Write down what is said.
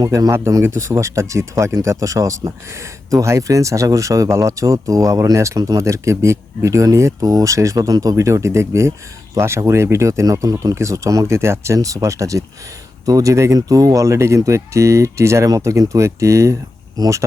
চমকের মাধ্যমে কিন্তু সুপারস্টার জিত হওয়া কিন্তু এত সহজ না। তো হাই ফ্রেন্ডস, আশা করি সবাই ভালো আছো। তো আবারও নিয়ে আসলাম তোমাদেরকে বিগ ভিডিও নিয়ে। তো শেষ পর্যন্ত ভিডিওটি দেখবে। তো আশা করি এই ভিডিওতে নতুন নতুন কিছু চমক দিতে যাচ্ছেন সুপারস্টার জিৎ। তো জিতে কিন্তু অলরেডি কিন্তু একটি টিজারের মতো কিন্তু একটি মোস্টার।